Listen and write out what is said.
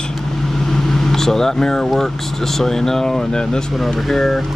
So that mirror works, just so you know. And then this one over here.